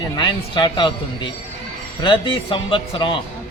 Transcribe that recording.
9 start అవుతుంది. ప్రతి సంవత్సరం.